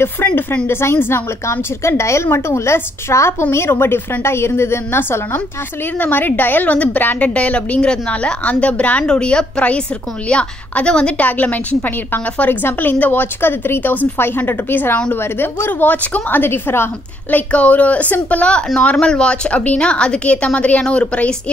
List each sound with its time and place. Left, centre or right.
0.0 s a woman's voice: left
17.5 s a woman's voice: left